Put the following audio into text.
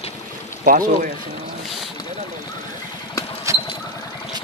पास हो गए।